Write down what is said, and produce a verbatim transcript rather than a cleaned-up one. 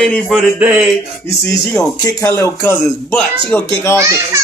For the day. You see, she gonna kick her little cousin's butt. She gonna kick all the.